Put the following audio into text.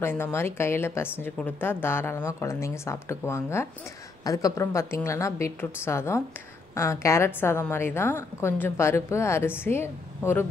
அப்புறம் இந்த மாதிரி கையில் பிசைஞ்சு கொடுத்தா தாராளமாக குழந்தைங்க சாப்பிட்டுக்குவாங்க. அதுக்கப்புறம் பார்த்திங்கன்னா பீட்ரூட் சாதம், கேரட் சாதம் மாதிரி தான். கொஞ்சம் பருப்பு, அரிசி, ஒரு